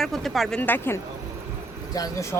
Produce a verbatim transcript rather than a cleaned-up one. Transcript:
করতে পারবেন। দেখেন। আজকে।